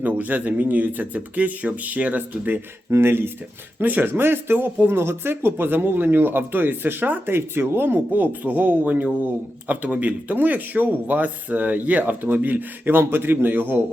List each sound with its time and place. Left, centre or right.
0.0 s speech: right
2.9 s speech: right